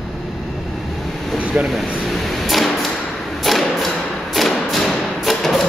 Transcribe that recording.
Which is gonna miss.